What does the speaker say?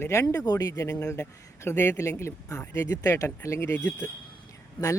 2 കോടി ജനങ്ങളുടെ ഹൃദയത്തിലെങ്കിലും ആ രജിത്തേട്ടൻ അല്ലെങ്കിൽ രജിത്ത് നല്ല.